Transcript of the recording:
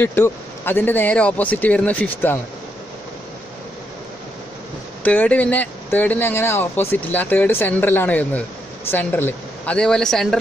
ഇട്ടു, അതിന്റെ നേരെ ഓപ്പോസിറ്റ് വരുന്നത് ഫിഫ്ത്താണ്. തേർഡ് പിന്നെ തേർഡിന് അങ്ങനെ ഓപ്പോസിറ്റ് ഇല്ല, തേർഡ് സെൻട്രലാണ് വരുന്നത്, സെൻട്രൽ. അതേപോലെ സെൻട്രൽ.